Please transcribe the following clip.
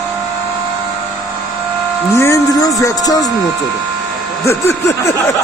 Niye indiriyoruz? Yakacağız mı motoru?